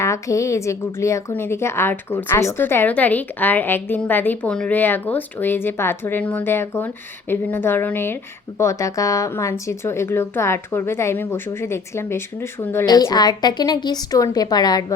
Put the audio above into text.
চা খেয়ে এই যে গুডলি এখন এদিকে আর্ট করছে। আজ তো 13 তারিখ, আর একদিন বাদেই 15ই আগস্ট। ওই যে পাথরের মধ্যে এখন বিভিন্ন ধরনের পতাকা, মানচিত্র এগুলো একটু আর্ট করবে, তাই আমি বসে বসে দেখছিলাম, বেশ কিন্তু সুন্দর লাগছে। এই আর্টটাকে নাকি stone paper art.